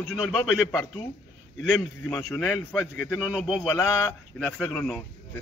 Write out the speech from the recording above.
Non, Baba, il est partout, il est multidimensionnel, il faut étiqueter, non, non, bon, voilà, il a fait, non, non.